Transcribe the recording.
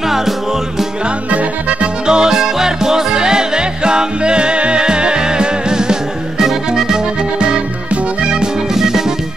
Árbol muy grande, dos cuerpos se dejan ver.